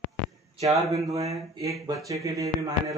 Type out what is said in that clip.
चार बिंदु हैं, एक बच्चे के लिए भी मायने।